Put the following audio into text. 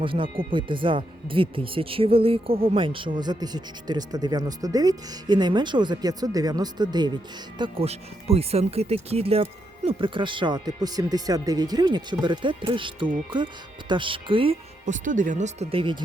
Можна купити за 2000 великого, меншого за 1499 і найменшого за 599. Також писанки такі для, ну, прикрашати по 79 гривень, якщо берете 3 штуки, пташки по 199.